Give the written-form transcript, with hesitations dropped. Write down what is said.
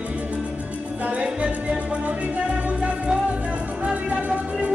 Saben que el tiempo nos brindará muchas cosas, una vida.